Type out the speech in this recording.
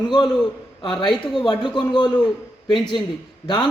రైతుకు వడ్లు కొనుగోలు పెంచింది.